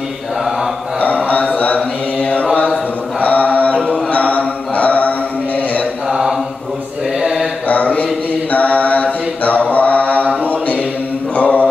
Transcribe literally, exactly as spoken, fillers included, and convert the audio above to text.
จักขมัสเนวสุธารุนันตังเมตตังปุเสกวิธินาชิตวามุนินโท